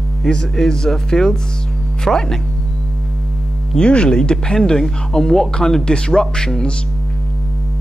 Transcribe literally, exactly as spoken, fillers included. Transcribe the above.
Is, is uh, fields frightening? Usually depending on what kind of disruptions.